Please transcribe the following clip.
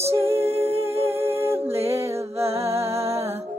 Te levar.